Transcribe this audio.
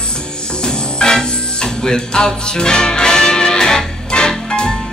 Without you.